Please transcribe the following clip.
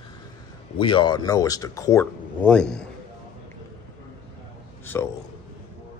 We all know it's the courtroom. So